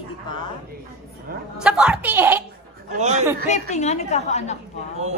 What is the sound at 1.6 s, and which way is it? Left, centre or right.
Speech, centre.